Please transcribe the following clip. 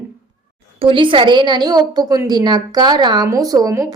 పులి సరేనని ఒప్పుకుంది. నక్క, రాము, సోము.